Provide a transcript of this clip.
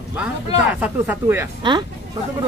Satu-satu ya? Hah? Satu.